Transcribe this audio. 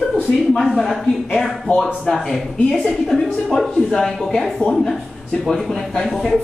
30% mais barato que o AirPods da Apple. E esse aqui também você pode utilizar em qualquer iPhone, né? Você pode conectar em qualquer